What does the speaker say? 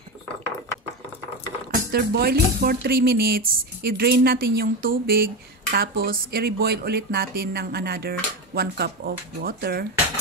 After boiling for 3 minutes, i-drain natin yung tubig, tapos i-reboil ulit natin ng another 1 cup of water.